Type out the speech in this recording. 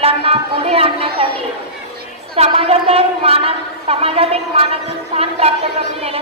मुलांना पुढे आणण्यासाठी समाजात एक मानाचं स्थान प्राप्त करून देण्यासाठी.